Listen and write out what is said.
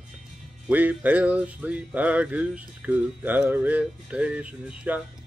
We fell asleep, our goose is cooked, our reputation is shot.